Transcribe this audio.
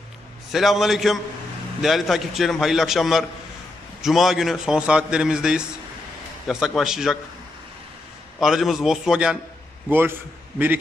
Selamünaleyküm. Değerli takipçilerim, hayırlı akşamlar. Cuma günü son saatlerimizdeyiz. Yasak başlayacak. Aracımız Volkswagen Golf 1.2.